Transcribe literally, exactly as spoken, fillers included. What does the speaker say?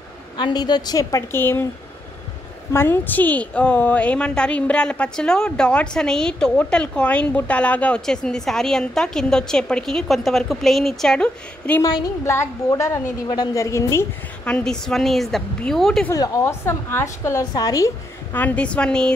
And ఇది వచ్చేప్పటికి మంచి ఏమంటారు ఇంబ్రాల పచ్చలో డాట్స్ అనేవి టోటల్ కాయిన్ బుట్ట లాగా వచ్చేసింది శారీ అంతా. కింద వచ్చేప్పటికి కొంతవరకు ప్లెయిన్ ఇచ్చాడు, remaining black border అనేది ఇవ్వడం జరిగింది. And this one is the beautiful awesome ash colour saree. And this one.